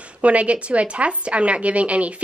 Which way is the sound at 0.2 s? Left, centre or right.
Right.